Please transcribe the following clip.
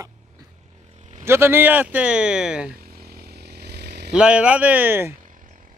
Yo tenía la edad de